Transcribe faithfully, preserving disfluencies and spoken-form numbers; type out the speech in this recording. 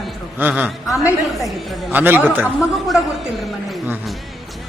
ಹಾಂ ಹಾಂ ಆಮೇಲೆ ಗುರ್ತಾಗಿತ್ರಿ ಅದೆಲ್ಲ. ಅವ್ರ ಆಮೇಲೆ ಗೊತ್ತಾಯ್ತು. ಅಮ್ಮಗೂ ಕೂಡ ಗುರ್ತಿಲ್ರಿ ಮನೇಲಿ. ಹ್ಞೂ ಹ್ಞೂ.